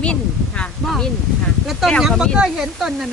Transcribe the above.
มิ้นค่ะ ขมิ้นค่ะ แล้วต้นหยังบ่เคยเห็นต้นนั้น